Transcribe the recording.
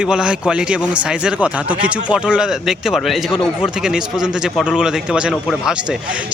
বলা হয় কোয়ালিটি এবং সাইজের কথা, তো কিছু পটল দেখতে পারবেন। এই যে কোনো উপর থেকে নিচ পর্যন্ত যে পটলগুলো দেখতে পাচ্ছেন উপরে ভাসছে।